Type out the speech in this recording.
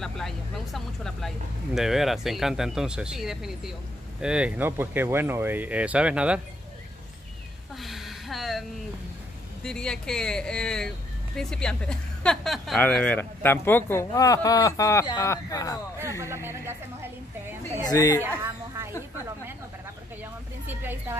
La playa, me gusta mucho la playa. De veras, ¿te encanta entonces? Sí, definitivo. No, pues qué bueno. ¿Sabes nadar? Diría que principiante. Ah, de veras. ¿Tampoco? Principiante, pero por lo menos ya hacemos el intento, ya vamos ahí por lo menos, ¿verdad? Porque yo en un principio ahí estaba.